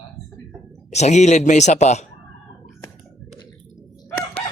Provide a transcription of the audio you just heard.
Sa gilid may isa pa.